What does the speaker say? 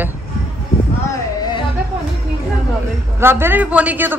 Rabe ने भी pony किया तो।